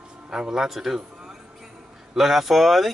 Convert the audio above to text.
I have a lot to do. Look how far they